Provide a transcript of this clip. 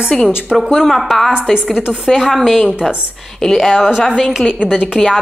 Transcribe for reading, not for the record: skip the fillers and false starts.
O seguinte, procura uma pasta escrito ferramentas. Ela já vem criada.